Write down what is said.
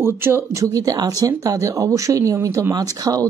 উচ্চ ঝুঁকিতে আছেন তাদের অবশ্যই নিয়মিত মাছ খাওয়া।